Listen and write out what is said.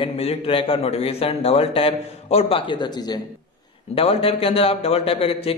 Music tracker, notification, double tap और बाकी other चीजें। डबल टैप के अंदर आप डबल टैप करके चेक।